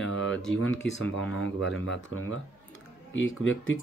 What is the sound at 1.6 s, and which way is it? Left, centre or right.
Speech, left.